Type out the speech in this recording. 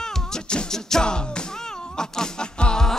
Cha cha cha cha.